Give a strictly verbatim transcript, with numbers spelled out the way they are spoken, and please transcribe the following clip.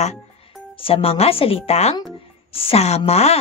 Sa mga salitang sama.